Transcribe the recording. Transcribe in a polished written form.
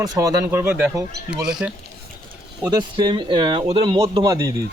সমাধান করবো। দেখো কি বলেছে, ওদের মধ্যমা দিয়ে দিয়েছে।